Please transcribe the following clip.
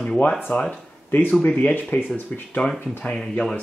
On your white side, these will be the edge pieces which don't contain a yellow.